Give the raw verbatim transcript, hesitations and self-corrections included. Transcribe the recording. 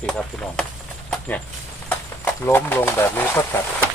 สิครับพี่น้อง เนี่ย ล้มลงแบบนี้ก็ตัด